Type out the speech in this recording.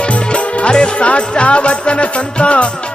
अरे साचा वचन संतां।